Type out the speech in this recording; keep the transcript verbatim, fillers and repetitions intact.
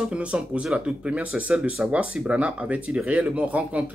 Que nous sommes posées, la toute première, c'est celle de savoir si Branham avait-il réellement rencontré.